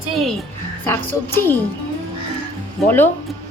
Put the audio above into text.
শাক সবজি বলো।